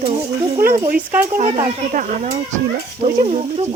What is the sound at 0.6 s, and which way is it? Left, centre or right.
A child's voice, right.